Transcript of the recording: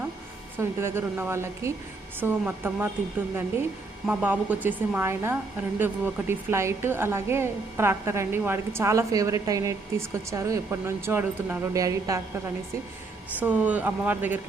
So ఇంటి దగ్గర ఉన్న వాళ్ళకి. సో మా అత్తమ్మ తింటుందండి. మా బాబుకి వచ్చేసి మా ఆయన రెండు, ఒకటి ఫ్లైట్ అలాగే ట్రాక్టర్ అండి. వాడికి చాలా ఫేవరెట్ అయిన తీసుకొచ్చారు. ఎప్పటి నుంచో అడుగుతున్నారు డాడీ ట్రాక్టర్ అనేసి. సో అమ్మవారి దగ్గరికి.